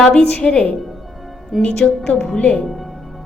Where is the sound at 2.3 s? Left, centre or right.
Left.